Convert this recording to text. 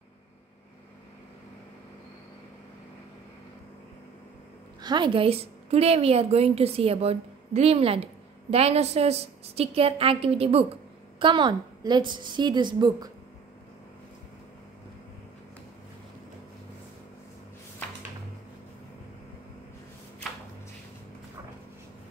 Hi guys, today we are going to see about Dreamland Dinosaurs Sticker Activity Book. Come on, let's see this book.